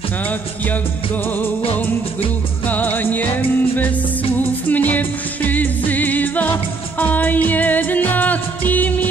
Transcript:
Tak jak gołąb gruchaniem bez słów mnie przyzywa, a jednak im.